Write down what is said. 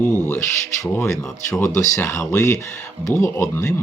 Щойно, чого досягли, було одним.